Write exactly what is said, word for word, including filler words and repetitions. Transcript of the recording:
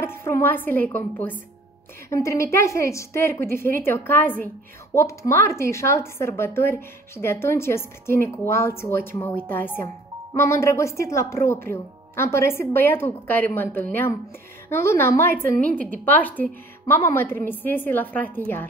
Frumoase le-ai compus. Îmi trimiteai felicitări cu diferite ocazii, opt martie și alte sărbători, și de atunci eu spre tine cu alți ochi mă uitasem. M-am îndrăgostit la propriu, am părăsit băiatul cu care mă întâlneam. În luna mai, țin minte de Paște, mama mă trimisese la frate iar.